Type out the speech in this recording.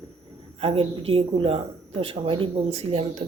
আগের ভিডিওগুলো তো সবারই বলছিলাম, তো।